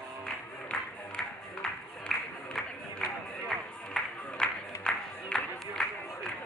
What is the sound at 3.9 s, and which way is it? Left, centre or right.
Music, centre.